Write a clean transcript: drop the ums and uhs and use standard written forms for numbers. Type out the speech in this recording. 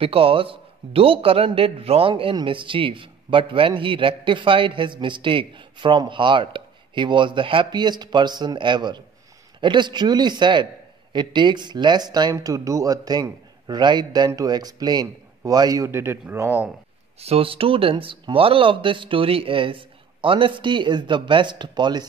Because though Karan did wrong in mischief, but when he rectified his mistake from heart, he was the happiest person ever. It is truly said, it takes less time to do a thing right than to explain why you did it wrong. So students, moral of this story is, honesty is the best policy.